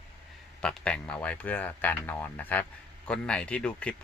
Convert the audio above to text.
ปรับแต่งมาไว้เพื่อการนอนนะครับ คนไหนที่ดูคลิป